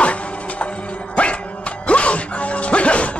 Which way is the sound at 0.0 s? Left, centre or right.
Left.